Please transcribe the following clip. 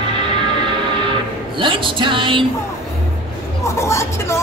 Lunchtime! Oh, I can